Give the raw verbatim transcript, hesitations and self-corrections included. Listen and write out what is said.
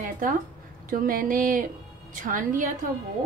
मैदा जो मैंने छान लिया था वो।